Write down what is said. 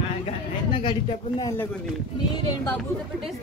आहेत ना गाडी, त्या पण नाही आणल्या कोणी. मी बाबूचं पण.